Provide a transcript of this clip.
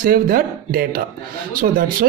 Save that data. So that's why.